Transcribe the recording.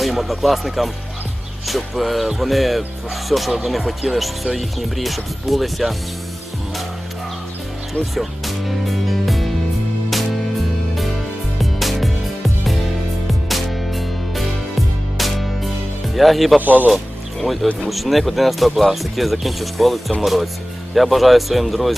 Моїм однокласникам, щоб вони все, що вони хотіли, щоб все їхні мрії, щоб збулися. Ну все. Я Гіба Павло, ученик 11 класу, який закінчив школу в цьому році. Я бажаю своїм друзям.